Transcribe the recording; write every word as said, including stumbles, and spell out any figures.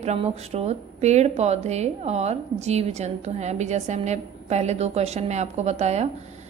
प्रमुख स्रोत पेड़ पौधे और जीव जंतु हैं। अभी जैसे हमने पहले दो क्वेश्चन में आपको बताया।